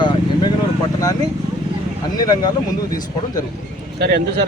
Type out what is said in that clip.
ఎమ్మిగనూరు పట్టణాన్ని అన్ని రంగాల్లో ముందుకు తీసుకోవడం జరుగుతుంది. సార్, ఎంత సార్?